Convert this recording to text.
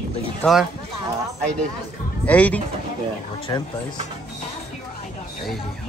The guitar? 80. 80? Yeah. 80 es. 80.